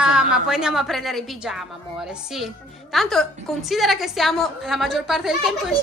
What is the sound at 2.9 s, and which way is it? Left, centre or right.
A woman's voice, centre.